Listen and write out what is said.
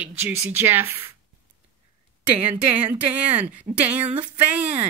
Juicy Jeff. Dan, Dan, Dan, Dan the Fan.